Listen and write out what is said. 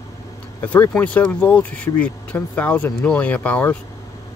At 3.7 volts, it should be 10,000 milliamp hours.